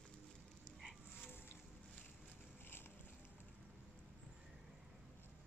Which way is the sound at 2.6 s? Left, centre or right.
Left.